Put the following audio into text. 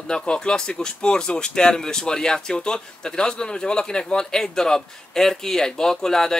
A klasszikus porzós, termős variációtól. Tehát én azt gondolom, hogy ha valakinek van egy darab erkélye, egy balkonláda,